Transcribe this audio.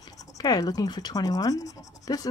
Okay, looking for 21. This